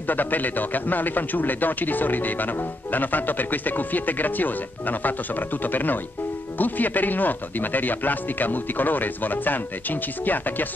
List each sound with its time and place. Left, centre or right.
0.1 s speech: left